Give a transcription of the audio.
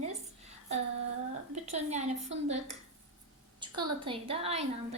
Bütün yani fındık, çikolatayı da aynı anda.